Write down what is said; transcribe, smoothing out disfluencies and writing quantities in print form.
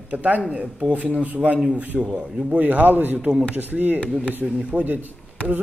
Питань по фінансуванню всього, любої галузі, в тому числі люди сьогодні ходять.